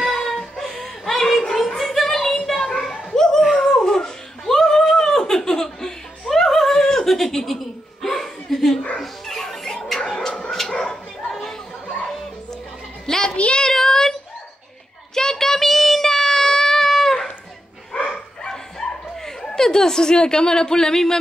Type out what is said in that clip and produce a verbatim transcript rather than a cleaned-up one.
¡Ay, mi princesa más linda! ¡Uh! ¡Uh! ¡Uh! ¿La vieron? ¡Ya camina! Está toda sucia la cámara por la misma.